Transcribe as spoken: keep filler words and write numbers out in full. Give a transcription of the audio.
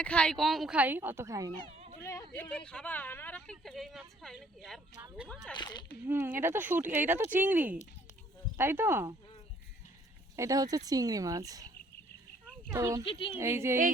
খাই, কম খাই, অত খাই না। হুম, এটা তো শুট, এইটা তো চিংড়ি, তাই তো? এটা হচ্ছে চিংড়ি মাছ। তো এই যে।